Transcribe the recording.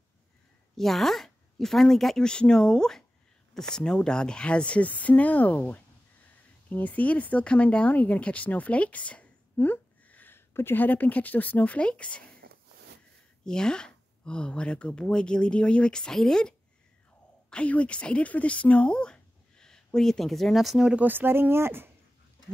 Yeah? You finally got your snow? The snow dog has his snow. Can you see it? It's still coming down. Are you going to catch snowflakes? Hmm? Put your head up and catch those snowflakes? Yeah? Oh, what a good boy, Gilly D. Are you excited? Are you excited for the snow? What do you think? Is there enough snow to go sledding yet?